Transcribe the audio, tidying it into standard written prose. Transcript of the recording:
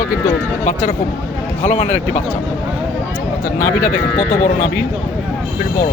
কিন্তু বাচ্চাটা খুব ভালো মানের একটি বাচ্চা। আচ্ছা, নাভিটা দেখেন কত বড় নাভি, বেশ বড়।